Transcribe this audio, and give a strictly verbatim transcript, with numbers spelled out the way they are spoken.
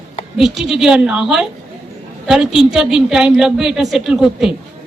বৃষ্টি যদি আর না হয়, তাহলে তিন চার দিন টাইম লাগবে এটা সেটেল করতে।